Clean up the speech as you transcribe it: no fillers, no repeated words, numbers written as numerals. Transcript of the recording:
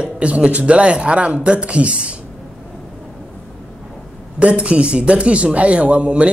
Masjidulaahi Alxaraam dadkiisu maxay yihiin? Waa muminiin.